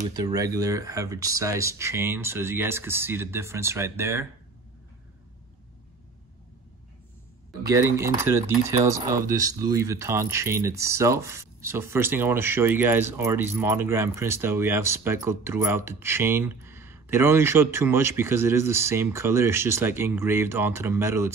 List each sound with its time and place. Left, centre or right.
0.0 s speech: centre
7.6 s speech: centre